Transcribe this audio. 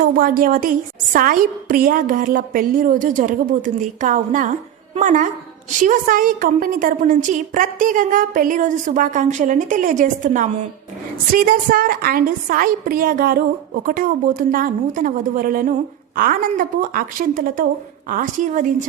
సౌభాగ్యవతి సాయి ప్రియా గార్ల పెళ్లి రోజు జరగబోతుంది. కావున మన శివసాయి కంపెనీ తరపు నుంచి ప్రత్యేకంగా పెళ్లి రోజు శుభాకాంక్షలని తెలియజేస్తున్నాము. శ్రీధర్ సార్ అండ్ సాయి ప్రియా గారు ఒకటవబోతున్న నూతన వధువరులను ఆనందపు అక్షంతలతో ఆశీర్వదించ.